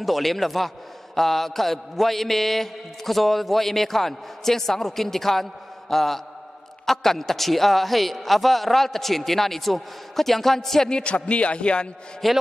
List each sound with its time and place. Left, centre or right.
0.0 s mantra: centre
10.9 s a man's voice: left
12.2 s mantra: centre